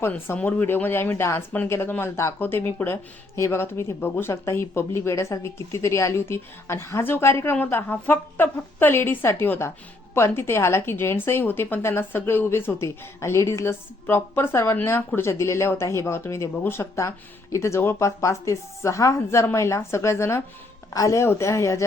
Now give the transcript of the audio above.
पण समोर व्हिडिओमध्ये आम्ही डान्स पण केला, तुम्हाला दाखवते मी पुढं. हे बघा, तुम्ही इथे बघू शकता, ही पब्लिक वेड्यासारखी कितीतरी आली होती. आणि हा जो कार्यक्रम होता हा फक्त फक्त लेडीजसाठी होता. पण तिथे हालाकी जेंट्सही होते, पण त्यांना सगळे उभेच होते आणि लेडीजला प्रॉपर सर्वांना खुर्च्या दिलेल्या होत्या. हे बघा, तुम्ही ते बघू शकता, इथे जवळपास 5 ते 6 हजार महिला सगळ्याजण आल्या होत्या. ह्या ज्या.